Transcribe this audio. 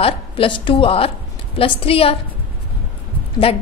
R plus 2R plus 3R. That